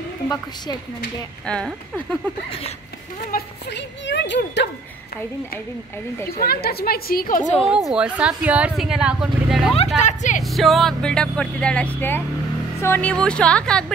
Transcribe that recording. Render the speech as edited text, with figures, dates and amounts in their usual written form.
ತುಂಬ ಖುಷಿ ಆಯ್ತು ನನಗೆ. I didn't You can't touch my cheek also. ಓ, ಹೊಸ ಪಿಯರ್ಸಿಂಗ್ ಎಲ್ಲ ಹಾಕೊಂಡ್ಬಿಟ್ಟಿದ್ದಾಳೆ. Don't touch it. Show build up ಕೊಡ್ತಿದ್ದಾಳೆ ಅಷ್ಟೇ. ಸೊ ನೀವು ಶಾಕ್.